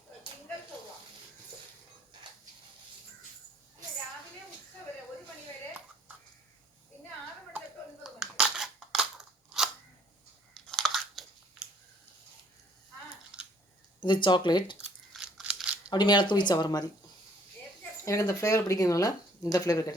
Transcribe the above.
இது சாக்லேட் அப்படி மேலே தூவி சவர மாதிரி. எனக்கு இந்த ஃப்ளேவர் பிடிக்கிறதுனால இந்த ஃப்ளேவர் கேட்டேன்.